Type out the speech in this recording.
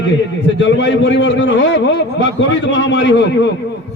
সে জলবায়ু পরিবর্তন হোক বা কোভিড মহামারী হোক।